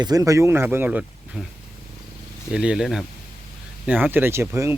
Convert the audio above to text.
ฟืนพยุงนะครับ เบิ่งเอารถ เอเลียเลยนะครับ เนี่ย เฮาจะได้เชื้อเพลิง